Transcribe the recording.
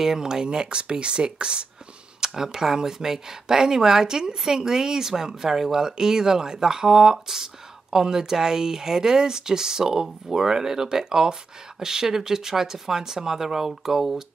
In my next B6 plan with me. But anyway, I didn't think these went very well either. Like the hearts on the day headers just sort of were a little bit off. I should have just tried to find some other old gold.